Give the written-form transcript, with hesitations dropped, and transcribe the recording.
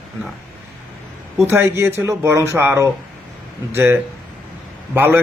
না। কোথায় গিয়েছিল? বরঞ্চ আরও যে ভালো।